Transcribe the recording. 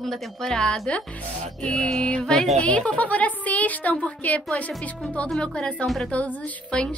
Segunda temporada. E por favor assistam, porque, poxa, eu fiz com todo o meu coração pra todos os fãs.